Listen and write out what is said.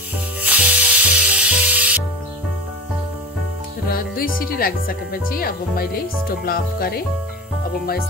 र 2 city लागिसकेपछि अब मैले स्टोभलाई of गरेँ। अब म।